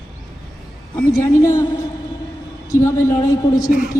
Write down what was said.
আমি জানি না কিভাবে লড়াই করেছেন, কি।